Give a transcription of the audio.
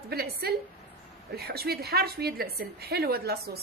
بالعسل، شوية الحار شوية العسل، حلوة هاد la sauce.